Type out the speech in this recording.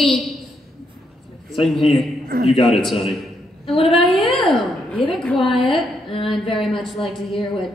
Same here. You got it, Sonny. And what about you? You've been quiet, and I'd very much like to hear what